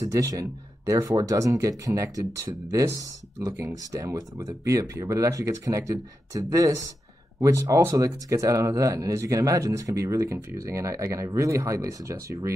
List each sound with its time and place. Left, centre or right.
0.0 s speech: right